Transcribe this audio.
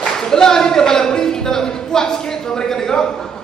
Sebelah ni dia balai polis, kita nak kuat sikit supaya mereka dengar.